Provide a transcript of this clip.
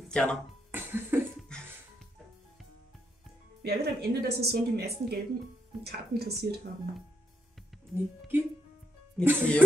Jana. Wer wird am Ende der Saison die meisten gelben Karten kassiert haben? Niki? Niki.